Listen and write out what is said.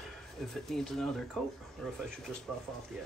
If it needs another coat or if I should just buff off the